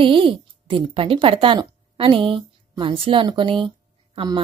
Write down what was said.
దీని పని పడతాను అని మనసులో అనుకుని, అమ్మా.